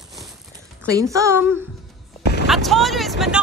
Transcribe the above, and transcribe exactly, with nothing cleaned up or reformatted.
Clean thumb. I told you it's monotonous.